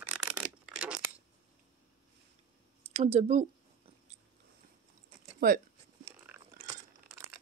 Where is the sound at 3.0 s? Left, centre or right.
Right.